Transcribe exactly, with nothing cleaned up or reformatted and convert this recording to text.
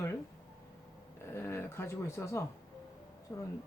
가지고 있어서 저런.